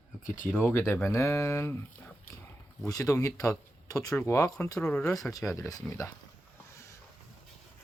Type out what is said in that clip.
이렇게 뒤로 오게 되면은 이렇게 무시동 히터 토출구와 컨트롤러를 설치해 드렸습니다.